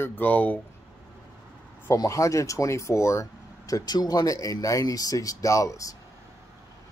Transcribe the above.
Go from $124 to $296.